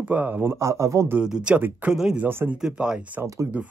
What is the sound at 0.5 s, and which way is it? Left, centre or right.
Speech, right.